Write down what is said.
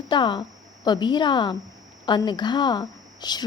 Abhiram, Anagha.